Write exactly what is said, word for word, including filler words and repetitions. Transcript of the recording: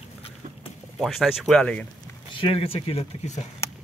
Oshdan ichib qo'yaylik. Shu yergacha keladi kelsa.